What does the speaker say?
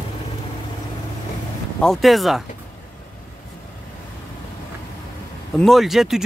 Алтеза 07.